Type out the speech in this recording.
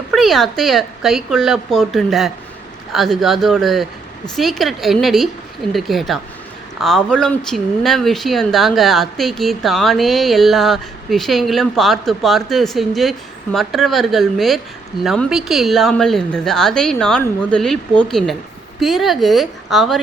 எப்படி அத்தையை கைக்குள்ளே போட்டுண்ட, அதுக்கு அதோட சீக்ரெட் என்னடி என்று கேட்டான். அவளும் சின்ன விஷயந்தாங்க, அத்தைக்கு தானே எல்லா விஷயங்களும் பார்த்து பார்த்து செஞ்சு மற்றவர்கள் மேல் நம்பிக்கை இல்லாமல் இருந்தது. அதை நான் முதலில் போக்கினேன். பிறகு அவர்.